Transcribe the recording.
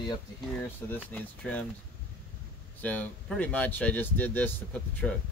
Up to here, so this needs trimmed. So pretty much I just did this to put the truck.